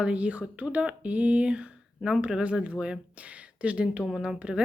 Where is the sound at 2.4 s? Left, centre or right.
Right.